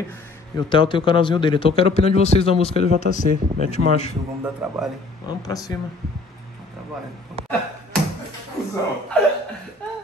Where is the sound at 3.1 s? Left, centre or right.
Right.